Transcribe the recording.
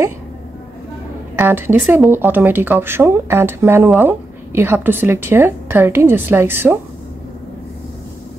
And disable automatic option and manual, you have to select here 30, just like so.